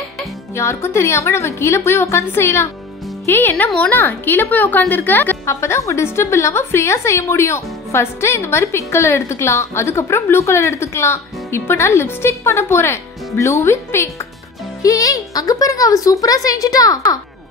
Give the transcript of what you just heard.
யாருக்கும் தெரியாம நம்ம கீழே போய் உட்காந்து செய்யலாம். ஏய் என்ன மோனா கீழே போய் உட்காந்துருக்க? அப்பதான் உங்க டிஸ்டர்ப் இல்லாம ஃப்ரீயா செய்ய முடியும். ஃபர்ஸ்ட் இந்த மாதிரி பிங்க் கலர் எடுத்துக்கலாம், அதுக்கப்புறம் ப்ளூ கலர் எடுத்துக்கலாம். இப்போ நான் லிப்ஸ்டிக் பண்ண போறேன், blue with pink. ஏய் அங்க பாருங்க, அவ சூப்பரா செஞ்சுட்டா.